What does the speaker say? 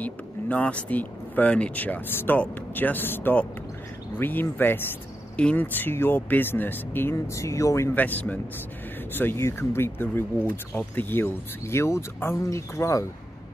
Nasty furniture. Stop, just stop. Reinvest into your business, into your investments, so you can reap the rewards of the yields. Yields only grow.